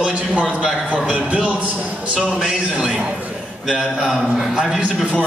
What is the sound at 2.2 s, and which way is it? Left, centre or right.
A man's voice, centre.